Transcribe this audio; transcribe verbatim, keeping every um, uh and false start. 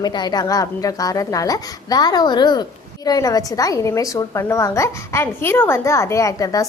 ஆயிட்டாங்க அப்படின்ற காரணத்தினால வேற ஒரு ஹீரோயினை வச்சு தான் இனிமேல் ஷூட் பண்ணுவாங்க. அண்ட் ஹீரோ வந்து அதே ஆக்டர் தான்.